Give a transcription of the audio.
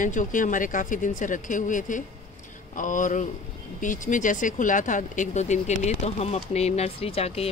जो कि हमारे काफ़ी दिन से रखे हुए थे और बीच में जैसे खुला था एक दो दिन के लिए, तो हम अपने नर्सरी जाके ये।